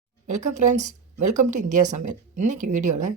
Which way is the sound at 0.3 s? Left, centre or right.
Right.